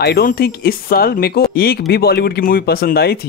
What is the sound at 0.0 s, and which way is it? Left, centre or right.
Speech, left.